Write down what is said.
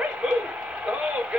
Great move. Oh,